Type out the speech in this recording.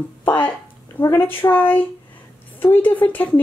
But we're going to try three different techniques.